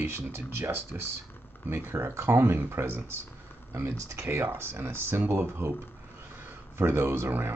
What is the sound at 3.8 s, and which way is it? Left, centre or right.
Speech, right.